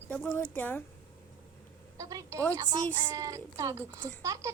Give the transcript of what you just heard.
Доброго дня. Добрий день. А вам, Оці всі так, продукти. Карта.